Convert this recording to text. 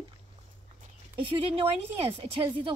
If you didn't know anything else, it tells you the